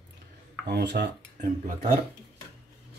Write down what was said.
Vamos a emplatar.